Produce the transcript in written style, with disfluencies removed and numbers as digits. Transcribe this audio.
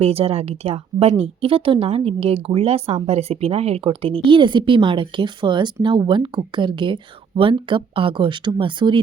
ಬೇಜಾರಾಗಿದೆಯಾ? ಬನ್ನಿ, ಇವತ್ತು ನಾನು ನಿಮಗೆ ಗುಳ್ಳ ಸಾಂಬಾರ್ ರೆಸಿಪಿನ ಹೇಳ್ಕೊಡ್ತೀನಿ. ಈ ರೆಸಿಪಿ ಮಾಡೋಕ್ಕೆ ಫಸ್ಟ್ ನಾವು ಒಂದು ಕುಕ್ಕರ್ಗೆ 1 ಕಪ್ ಆಗೋಷ್ಟು ಮಸೂರಿ.